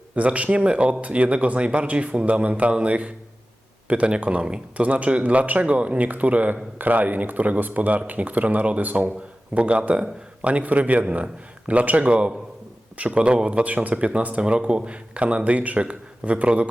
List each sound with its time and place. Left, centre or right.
0.2 s a man's voice: right